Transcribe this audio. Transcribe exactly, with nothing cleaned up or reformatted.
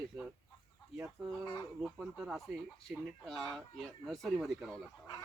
Sir, याचं रूपांतर असे शेडनेट नर्सरीमध्ये करावं लागतं आम्हाला.